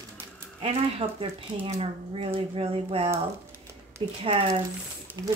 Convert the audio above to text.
And I hope they're paying her really, really well, because